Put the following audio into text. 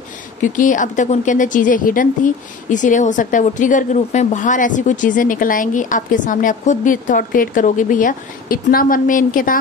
क्योंकि अब तक उनके अंदर चीज़ें हिडन थी, इसीलिए हो सकता है वो ट्रिगर के रूप में बाहर ऐसी कोई चीज़ें निकल आएंगी आपके सामने। आप खुद भी थॉट क्रिएट करोगे भैया इतना मन में इनके था।